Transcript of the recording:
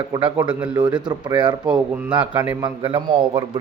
കൂടെ കൊടുങ്ങല്ലൂർ തൃപ്രയാർ പോകുന്ന കണിമംഗലം ഓവർ.